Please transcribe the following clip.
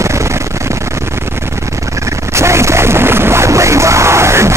Chasing what we were.